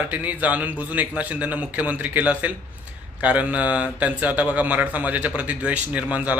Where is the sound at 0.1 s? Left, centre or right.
Right.